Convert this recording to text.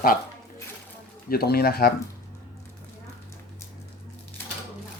ตัด อยู่ตรงนี้นะครับ